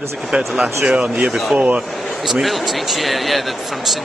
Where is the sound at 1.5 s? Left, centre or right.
Right.